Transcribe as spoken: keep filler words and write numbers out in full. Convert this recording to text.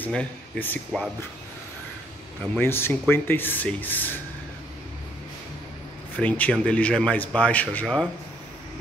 Né? Esse quadro. Tamanho cinquenta e seis. Frentinha dele já é mais baixa já.